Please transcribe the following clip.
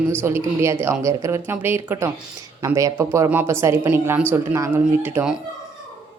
சொல்லிக்க முடியாது. அவங்க இருக்கிற வரைக்கும் அப்படியே இருக்கட்டும். நம்ம எப்போ போகிறோமோ அப்போ சரி பண்ணிக்கலாம்னு சொல்லிட்டு நாங்களும் விட்டுட்டோம்.